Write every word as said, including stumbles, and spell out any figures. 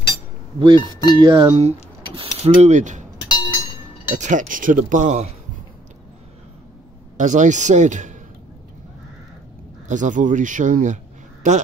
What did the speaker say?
With the um, fluid attached to the bar. As I said, as I've already shown you, that